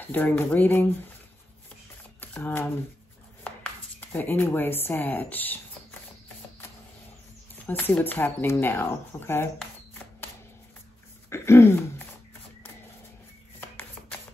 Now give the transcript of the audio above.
During the reading. But anyway, Sag, let's see what's happening now, okay?